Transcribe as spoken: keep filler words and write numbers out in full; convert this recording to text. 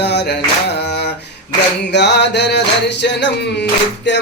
గంగాధర దర్శనం నిత్యం.